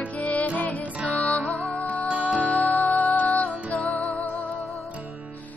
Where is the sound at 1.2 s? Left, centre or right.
Centre.